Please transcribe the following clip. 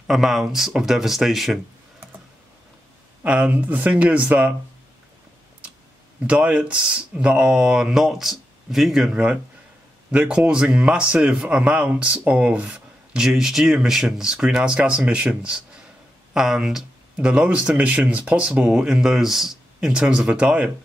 amounts of devastation. And the thing is that diets that are not vegan, right, they're causing massive amounts of GHG emissions, greenhouse gas emissions, and the lowest emissions possible in terms of a diet.